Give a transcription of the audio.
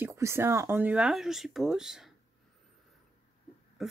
Petit coussin en nuage, je suppose.